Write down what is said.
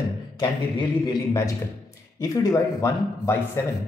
Can be really, really magical. If you divide 1 by 7,